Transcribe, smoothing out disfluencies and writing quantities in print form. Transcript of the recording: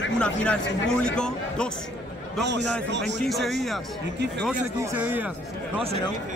Una final sin público. Dos. Dos finales en 15 días. En 15 12, 15 días. No, será.